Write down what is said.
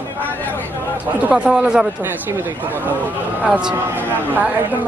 কিন্তু কথা বলা যাবে তো? হ্যাঁ, সীমিত একটু কথা বলবো। আচ্ছা, একদম।